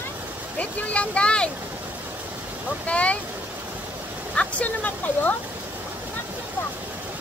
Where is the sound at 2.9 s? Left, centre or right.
Centre.